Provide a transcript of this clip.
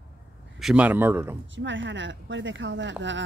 She might have murdered them. She might have had a, what do they call that? The